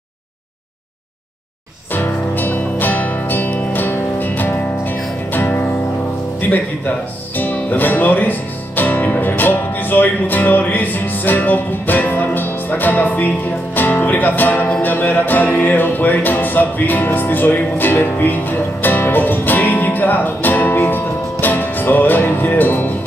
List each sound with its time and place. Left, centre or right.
1.9 s music: left
7.3 s speech: left
14.0 s music: left